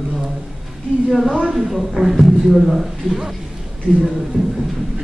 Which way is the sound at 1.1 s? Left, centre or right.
Centre.